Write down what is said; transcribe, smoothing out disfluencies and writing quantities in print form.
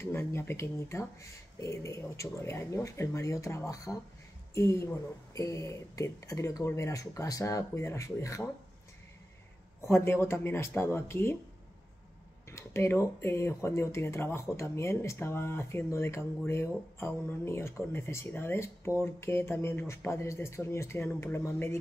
Una niña pequeñita de 8 o 9 años, el marido trabaja y bueno, ha tenido que volver a su casa a cuidar a su hija. Juan Diego también ha estado aquí, pero Juan Diego tiene trabajo también, estaba haciendo de cangureo a unos niños con necesidades porque también los padres de estos niños tienen un problema médico.